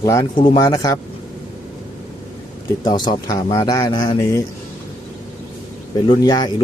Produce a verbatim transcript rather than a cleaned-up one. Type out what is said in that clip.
ร้านคุรุมะนะครับ ติดต่อสอบถามมาได้นะฮะอันนี้ เป็นรุ่นยากอีก